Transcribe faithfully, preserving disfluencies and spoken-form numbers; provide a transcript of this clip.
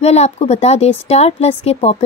Well, आपको बता दें, स्टार प्लस के पॉपुलर।